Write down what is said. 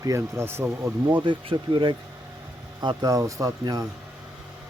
Piętra są od młodych przepiórek, a ta ostatnia.